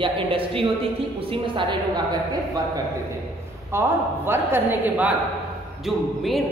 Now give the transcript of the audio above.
या इंडस्ट्री होती थी, उसी में सारे लोग आकर के वर्क करते थे। और वर्क करने के बाद जो मेन